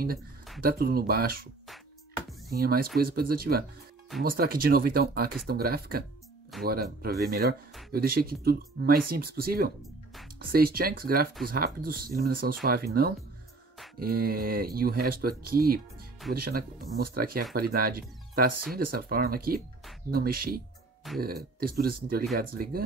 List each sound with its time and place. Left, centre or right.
0.6 s speech: right
2.5 s speech: right
14.1 s speech: right